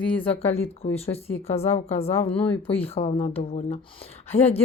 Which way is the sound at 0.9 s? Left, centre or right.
Left.